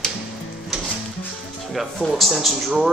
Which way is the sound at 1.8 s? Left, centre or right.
Centre.